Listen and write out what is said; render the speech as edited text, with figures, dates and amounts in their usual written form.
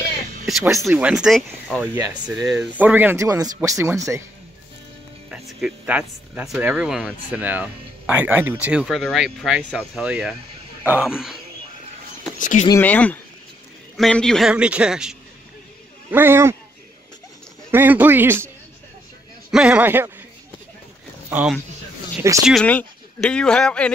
It's Wesley Wednesday? Oh yes, it is. What are we gonna do on this Wesley Wednesday? That's good. That's what everyone wants to know. I do too. For the right price, I'll tell you. Excuse me, ma'am. Ma'am, do you have any cash? Ma'am. Ma'am, please. Ma'am, I have... Excuse me. Do you have any